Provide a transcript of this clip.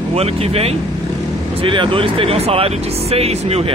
O ano que vem, os vereadores teriam um salário de R$ 6 mil.